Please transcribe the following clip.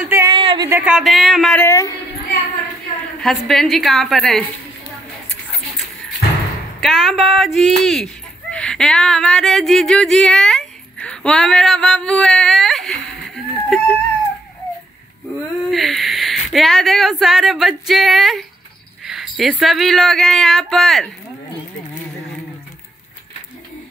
चलते हैं, अभी दिखा दें हमारे हस्बैंड जी कहाँ पर हैं। कहाँ बाबू जी? यहाँ हमारे जीजू जी हैं, वहाँ मेरा बाबू है। यहाँ देखो सारे बच्चे हैं, ये सभी लोग हैं यहाँ पर।